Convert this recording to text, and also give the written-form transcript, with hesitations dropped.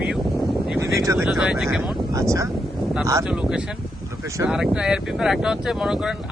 Review দেখে বোঝা যায় যে কেমন। আচ্ছা, তারপর হচ্ছে লোকেশন। লোকেশন। আরেকটা এয়ারবিএনবির একটা হচ্ছে মনে করেন।